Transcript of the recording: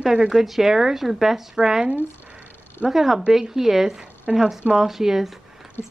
You guys are good sharers, you're best friends. Look at how big he is and how small she is.